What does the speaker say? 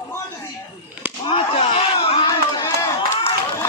Macam.